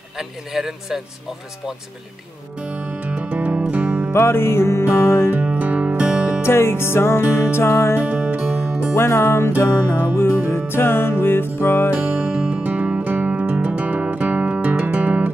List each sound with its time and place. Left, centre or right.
0.2 s speech: centre
2.7 s music: right
4.1 s music: left
5.3 s music: right
6.4 s music: left
8.0 s music: right
8.9 s music: left
11.9 s music: right
12.3 s music: centre
12.6 s music: right